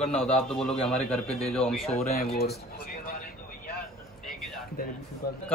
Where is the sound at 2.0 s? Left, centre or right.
Left.